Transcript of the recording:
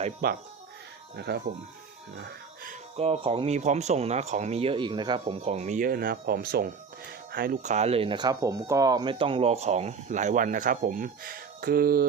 ายปัก นะครับผมนะ ก็ของมีพร้อมส่งนะของมีเยอะอีกนะครับ ผมของมีเยอะนะพร้อมส่ง ให้ลูกค้าเลยนะครับ ผมก็ไม่ต้องรอของหลายวันนะครับ ผม คือ